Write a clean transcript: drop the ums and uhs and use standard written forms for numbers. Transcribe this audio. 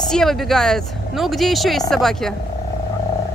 Все выбегают. Ну, где еще есть собаки?